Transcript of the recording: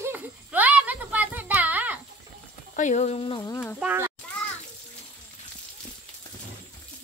Rồi mấy tụi ba tôi đã. Ôi dồi, nó.